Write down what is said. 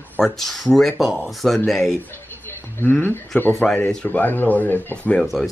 Or triple Sunday. Triple Fridays, triple, I don't know what it is, but for me it was always